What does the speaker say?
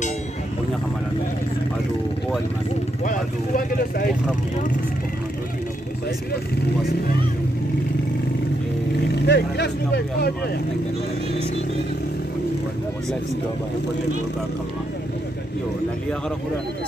O ɲaxamalanu, a do o almami, a do o xaramoxo, ko ma do dina ko basi ko wasi. Golle go ga kamma. Yo, na liya xara xurani ke.